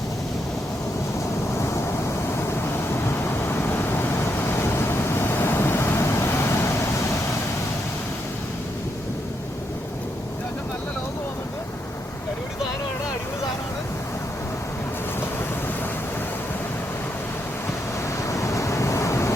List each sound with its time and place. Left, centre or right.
2.5 s vehicle: left
6.0 s vehicle: left
18.3 s waves: left